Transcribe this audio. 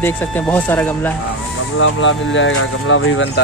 देख सकते हैं बहुत सारा गमला है। हाँ, गमला वमला मिल जाएगा, गमला भी बनता।